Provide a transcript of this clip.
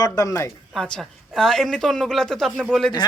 দরদাম নাই। আচ্ছা, এমনি তো অন্যগুলাতে তো আপনি বলে দিচ্ছেন।